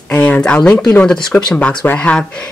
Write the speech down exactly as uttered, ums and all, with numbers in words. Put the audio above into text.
And I'll link below in the description box where I have